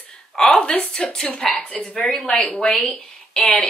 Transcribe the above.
All this took 2 packs. It's very lightweight and